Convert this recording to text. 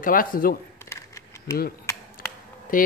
Các bác sử dụng. Thì.